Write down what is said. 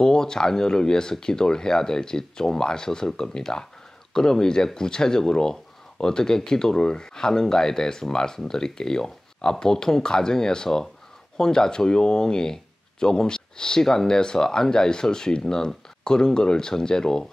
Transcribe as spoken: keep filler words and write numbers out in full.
자녀를 위해서 기도를 해야 될지 좀 아셨을 겁니다. 그러면 이제 구체적으로 어떻게 기도를 하는가에 대해서 말씀드릴게요. 아, 보통 가정에서 혼자 조용히 조금 시간 내서 앉아 있을 수 있는 그런 거를 전제로.